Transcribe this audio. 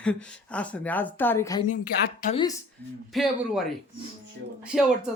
असं नाही, आज तारीख आहे नेमकी 28 फेब्रुवारी, शेवटचा.